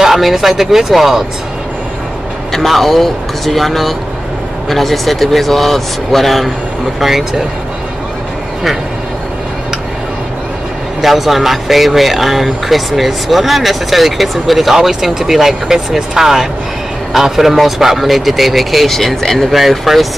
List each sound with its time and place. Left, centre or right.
0.0 s speech: centre
2.5 s speech: centre
11.0 s speech: centre